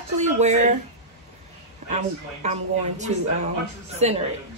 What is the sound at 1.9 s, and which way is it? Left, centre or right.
A woman's voice, right.